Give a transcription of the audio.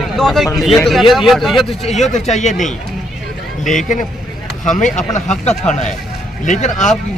ये तो चाहिए नहीं, लेकिन हमें अपना हक का खाना है। लेकिन आप।